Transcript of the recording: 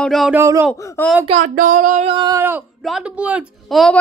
No, no, no, no. Oh god, no, no, no, no, no. Not the balloons. Oh my.